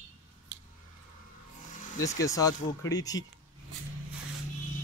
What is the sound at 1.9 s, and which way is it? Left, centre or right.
Speech, centre.